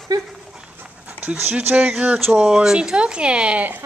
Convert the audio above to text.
Did she take your toy? She took it.